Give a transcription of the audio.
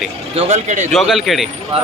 Jogalkhede. Jogalkhede.